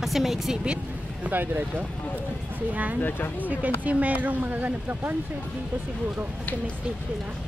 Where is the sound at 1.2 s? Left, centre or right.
Right.